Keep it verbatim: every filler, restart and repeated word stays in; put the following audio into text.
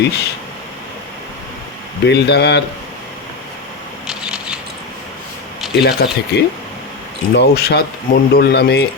বেলডাঙার এলাকা থেকে নওশাদ মণ্ডল নামে।